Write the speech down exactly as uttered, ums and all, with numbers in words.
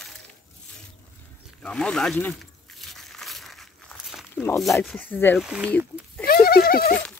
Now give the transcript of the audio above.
É uma maldade, né? Que maldade vocês fizeram comigo.